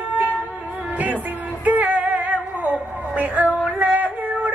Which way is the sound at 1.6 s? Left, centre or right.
Right.